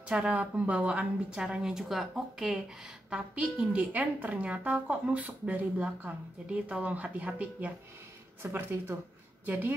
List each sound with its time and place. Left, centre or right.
0.1 s a woman's voice: centre
3.1 s a woman's voice: right
8.4 s speech: right